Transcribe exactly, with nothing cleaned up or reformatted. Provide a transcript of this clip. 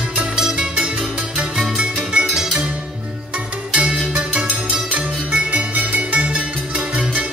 (no speech)